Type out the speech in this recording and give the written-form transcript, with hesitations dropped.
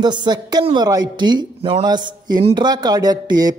The second variety, known as intracardiac TAPVC,